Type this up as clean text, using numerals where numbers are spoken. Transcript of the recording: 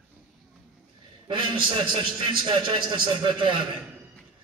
Însă să știți că această sărbătoare